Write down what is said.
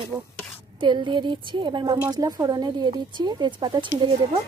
তেল দিয়ে দিচ্ছি। এবার মশলা ফোড়নে দিয়ে দিচ্ছি, তেজপাতা ছিঁড়ে দিয়ে দেবো।